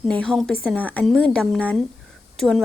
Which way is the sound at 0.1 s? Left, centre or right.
Centre.